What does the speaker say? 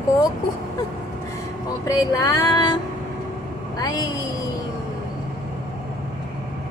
Coco. Comprei lá em...